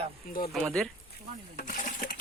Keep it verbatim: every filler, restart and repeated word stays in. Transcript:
আমাদের।